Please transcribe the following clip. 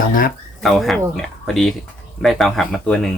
เต่างับ เต่าหับเนี่ยพอดีได้เต่าหับมาตัวหนึ่ง